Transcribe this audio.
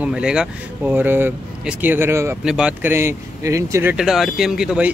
मिलेगा। और इसकी अगर अपने बात करें रेटेड RPM की तो भाई।